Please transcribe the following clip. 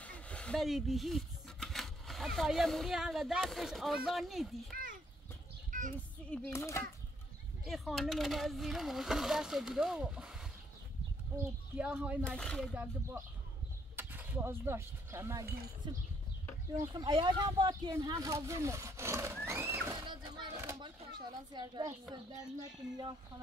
بری بی هیچ. حتی یه موری هم و دستش آزار نیدی. ای بینی، ای خانم اومد زیر موشی دست دیدو و پیاهای مشتی داده با بازداشت کمه گیرتن. یون خم ایاش هم با پین هم حاضر نه. دست درد نکنه یا.